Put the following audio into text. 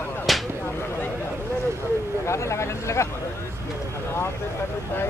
लगा।